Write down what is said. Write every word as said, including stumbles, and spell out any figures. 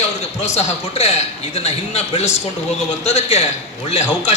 ಅವ್ರಿಗೆ ಪ್ರೋತ್ಸಾಹ ಕೊಟ್ಟರೆ ಇದನ್ನ ಇನ್ನ ಬೆಳೆಸ್ಕೊಂಡು ಹೋಗುವಂಥದಕ್ಕೆ ಒಳ್ಳೆ ಅವಕಾಶ.